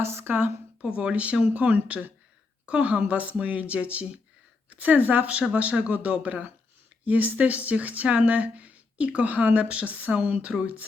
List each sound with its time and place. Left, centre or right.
0.0 s a woman's voice: right
0.8 s speech: right